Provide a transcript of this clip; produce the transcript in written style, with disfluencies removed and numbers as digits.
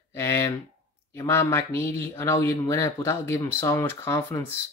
Your man McNeely, I know he didn't win it, but that'll give him so much confidence.